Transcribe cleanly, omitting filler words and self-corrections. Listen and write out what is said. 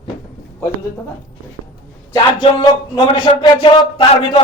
কয়জন দাদা? চারজন লোক নমিনেশন পেয়েছিল, তার ভিতর।